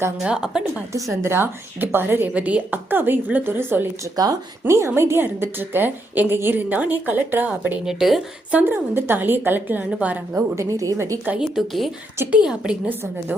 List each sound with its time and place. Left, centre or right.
0.2 s a woman's voice: centre
0.9 s a woman's voice: right
1.3 s a woman's voice: right
7.9 s speech: centre
8.5 s a woman's voice: right
10.5 s a woman's voice: right
10.9 s speech: right
11.3 s a woman's voice: centre